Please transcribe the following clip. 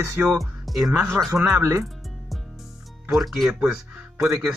Precio más razonable, porque pues puede que